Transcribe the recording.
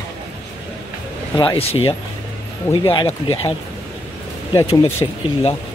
الرئيسية، وهي على كل حال لا تمثل إلا.